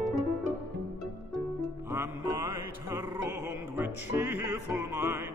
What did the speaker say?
I might have roamed with cheerful mind.